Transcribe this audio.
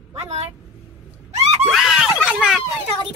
One more. Kalma. Dito ako dito.